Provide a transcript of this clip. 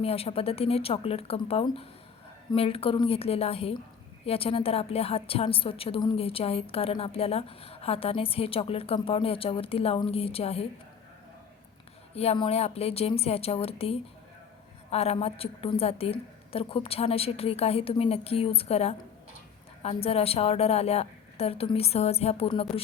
मी अशा पद्धतीने chocolate compound melt करून घेतलेला आहे. याच्यानंतर आपले हात छान स्वच्छ धुवून घ्यायचे आहेत, कारण आपल्याला हातानेच हे चॉकलेट कंपाऊंड याच्यावरती लावून घ्यायचे आहे. यामुळे आपले जेम्स याच्यावरती आरामात चिकटून जातील. तर खूप छान अशी ट्रिक आहे, तुम्ही नक्की यूज करा. आणि जर अशा ऑर्डर आल्या तर तुम्ही सहज ह्या पूर्ण करू.